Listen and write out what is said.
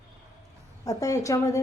आता याच्यामध्ये.